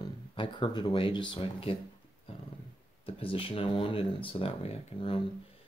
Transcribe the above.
I curved it away just so I could get the position I wanted, and so that way I can run